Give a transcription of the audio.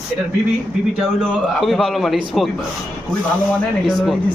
এটার বিবিটা হলো খুবই ভালো মানের, smooth। খুবই ভালো মানের। এটা হলো Smooth।